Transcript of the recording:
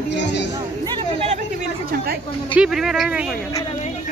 ¿No es la primera vez que vienes a Chancay? Sí, primera vez vengo yo.